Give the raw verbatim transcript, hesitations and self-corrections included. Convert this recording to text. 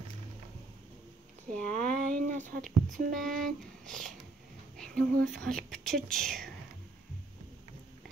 За, энэс холбогдсон байна. Нөгөөс холбочиж.